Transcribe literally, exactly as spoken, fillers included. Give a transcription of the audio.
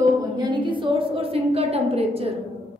One, यानी कि source और सिंक का टेम्परेचर।